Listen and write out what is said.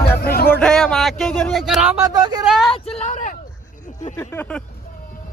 अपनी बोट है, हम आके गिर करामत हो गिरे, चिल्लाओ रे।